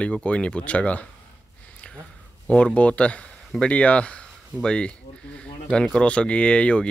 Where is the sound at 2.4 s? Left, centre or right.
Left.